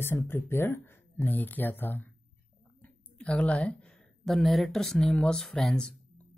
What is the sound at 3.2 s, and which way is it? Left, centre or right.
Speech, left.